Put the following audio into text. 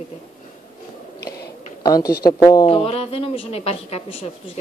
Αν τους το πω. Τώρα δεν νομίζω να υπάρχει κάποιος από τους.